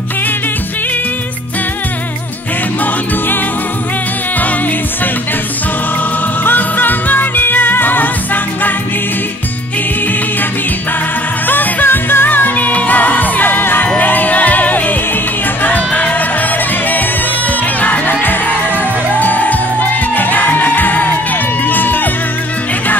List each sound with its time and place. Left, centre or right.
6.4 s music: left
11.4 s music: left
17.7 s music: left